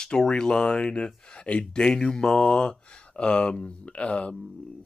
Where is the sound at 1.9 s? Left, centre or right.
Centre.